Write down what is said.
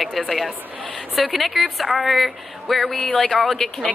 Is, I guess. So Connect groups are where we like all get connected.